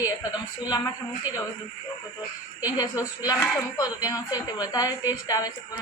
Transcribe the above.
અથવા તમે ચૂલા માથે મૂકી દો છો, કેમ કે જો ચૂલા માથે મૂકો તો તેનો છે તે વધારે ટેસ્ટ આવે છે. પણ.